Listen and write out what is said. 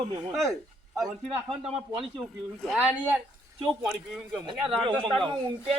મહેમાન. શાંતિ રાખો ને, તમારે પાણી કેવું પીવું છે? ના યાર. કેવું પાણી પીવું કે અલ્યા, રાજસ્થાનમાં ઊંટે.